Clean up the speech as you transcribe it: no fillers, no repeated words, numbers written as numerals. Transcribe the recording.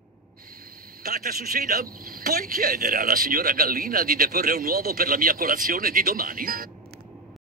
Pata Susina, puoi chiedere alla signora Gallina di deporre un uovo per la mia colazione di domani?